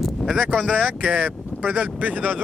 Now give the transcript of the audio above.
Ed ecco Andrea che prende il pesce della giornata.